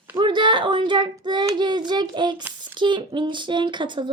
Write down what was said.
Burada oyuncaklara gelecek eski minişlerin kataloğu.